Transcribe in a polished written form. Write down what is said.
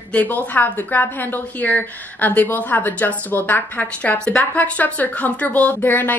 They both have the grab handle here. They both have adjustable backpack straps. The backpack straps are comfortable. They're a nice